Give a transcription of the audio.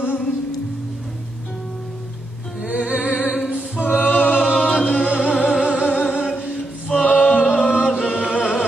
And Father, Father.